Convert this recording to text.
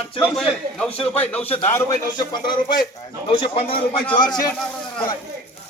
800 रुपये, 900 रुपये, 910 रुपये, 915 रुपये, 915 रुपये, 400. बोला.